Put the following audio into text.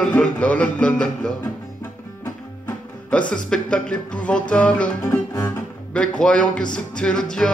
La la la la la la. À ce spectacle épouvantable, mais croyant que c'était le diable.